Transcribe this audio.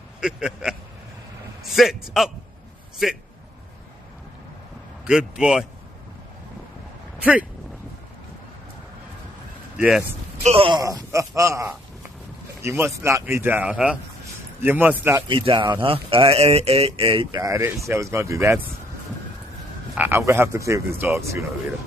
Sit up. Sit. Good boy. Free. Yes. You must knock me down, huh? You must knock me down, huh? Hey, hey, hey. I didn't say I was going to do that. I'm going to have to play with this dog sooner or later.